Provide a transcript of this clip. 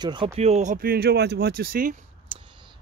Hope you enjoy what you see.